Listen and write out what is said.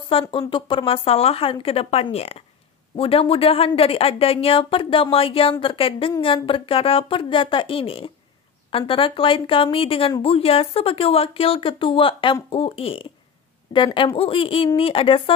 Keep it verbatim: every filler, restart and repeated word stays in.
Untuk permasalahan kedepannya. Mudah-mudahan dari adanya perdamaian terkait dengan perkara perdata ini antara klien kami dengan Buya sebagai wakil ketua M U I. Dan M U I ini ada